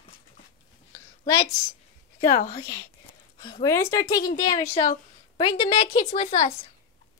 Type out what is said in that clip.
Let's go. Okay. We're going to start taking damage, so bring the med kits with us.